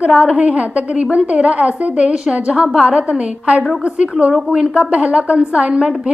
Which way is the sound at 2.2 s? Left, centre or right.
Centre.